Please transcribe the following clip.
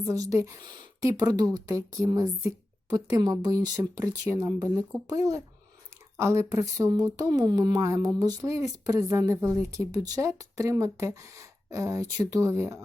Завжди ті продукти, які ми по тим або іншим причинам би не купили, але при всьому тому ми маємо можливість за невеликий бюджет отримати чудові.